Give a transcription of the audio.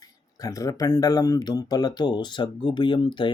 కర్రపెండలం దుంపలతో సగ్గుబియ్యం.